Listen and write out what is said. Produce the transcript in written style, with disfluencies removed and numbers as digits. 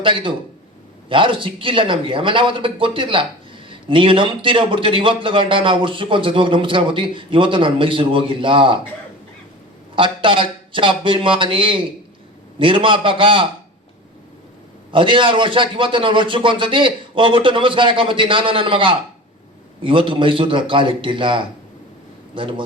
ಗೊತ್ತಾಗಿದ್ದು ಯಾರು ಸಿಕ್ಕಿಲ್ಲ ನಮಗೆ. ಆಮೇಲೆ ನಾವು ಅದ್ರ ಬಗ್ಗೆ ಗೊತ್ತಿಲ್ಲ. ನೀವು ನಂಬ್ತೀರೋ ಬಿಡ್ತೀರೋ, ಇವತ್ತು ಗಂಟ ನಾವು ವರ್ಷಕ್ಕೊಂದ್ಸತಿ ಹೋಗಿ ನಮಸ್ಕಾರ ಬರ್ತೀವಿ. ಇವತ್ತು ನಾನು ಮೈಸೂರು ಹೋಗಿಲ್ಲ. ಅಟ್ಟ ಅಚ್ಚ ಅಭಿಮಾನಿ, ನಿರ್ಮಾಪಕ, 16 ವರ್ಷ. ಇವತ್ತು ನಾನು ವರ್ಷಕ್ಕೊಂದ್ಸತಿ ಹೋಗ್ಬಿಟ್ಟು ನಮಸ್ಕಾರ ಹಾಕೊಂಬತ್ತೀನಿ ನಾನು, ನನ್ನ ಮಗ. ಇವತ್ತು ಮೈಸೂರಿನ ಕಾಲಿಟ್ಟಿಲ್ಲ. ನನ್ನ.